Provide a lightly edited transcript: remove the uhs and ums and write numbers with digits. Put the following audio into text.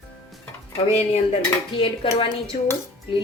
હવે એની અંદર મેથી એડ કરવાની છું.